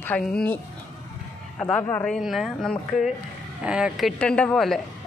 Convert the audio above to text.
ഭംഗി. അതാ പറയുന്നത്, നമുക്ക് കിട്ടേണ്ട പോലെ.